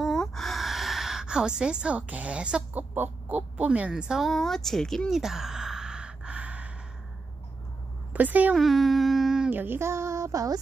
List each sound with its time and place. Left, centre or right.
0.0 s gasp: centre
2.7 s speech: right
4.2 s speech: centre
5.1 s gasp: centre; by 6.7 s right
8.1 s speech: right
8.5 s speech: centre
9.5 s female singing: right
9.8 s a sound: right